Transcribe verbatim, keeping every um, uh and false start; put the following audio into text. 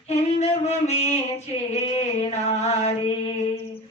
हिंदू भूमीची नारी.